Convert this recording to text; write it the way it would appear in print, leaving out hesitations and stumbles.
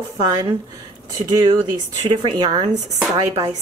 Fun to do these two different yarns side by